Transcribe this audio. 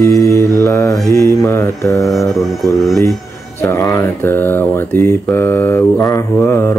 Ilahi madarun kulli sa'ada wa tibau ahwa.